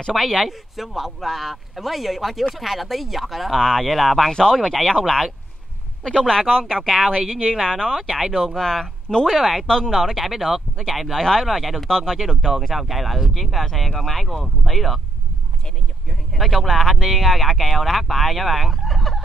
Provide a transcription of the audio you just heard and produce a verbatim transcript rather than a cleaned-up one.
Số mấy vậy? Số một là mới vừa quan chiếu số hai là tí giọt rồi đó. À vậy là bằng số nhưng mà chạy ra không lợi. Nói chung là con cào cào thì dĩ nhiên là nó chạy đường à, núi các bạn, tân rồi nó chạy mới được, nó chạy lợi thế nó là chạy đường tân thôi chứ đường trường thì sao chạy lại chiếc xe con máy của, của tí được. Nói chung là thanh niên gạ kèo đã hát bài nha các bạn.